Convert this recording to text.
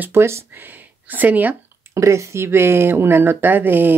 Después, Xenia recibe una nota de